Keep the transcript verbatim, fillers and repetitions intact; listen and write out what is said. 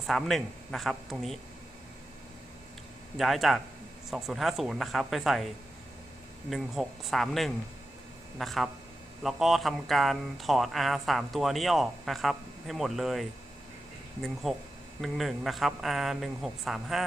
สามหนึ่ง นะครับ ตรงนี้ ย้ายจาก สองพันห้าสิบ นะครับ ไปใส่ หนึ่งหกสามหนึ่ง นะครับ แล้วก็ทำการถอด R สาม ตัวนี้ออกนะครับ ให้หมดเลย หนึ่งหกหนึ่งหนึ่ง นะครับ R หนึ่งหกสามห้า